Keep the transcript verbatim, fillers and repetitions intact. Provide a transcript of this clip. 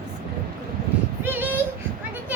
Please আমাদের।